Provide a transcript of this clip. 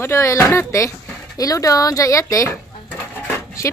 Rồi lo nó tệ, ít lúc đó ra ít tệ.